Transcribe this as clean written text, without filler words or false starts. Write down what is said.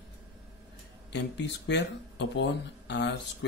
MP square upon R square.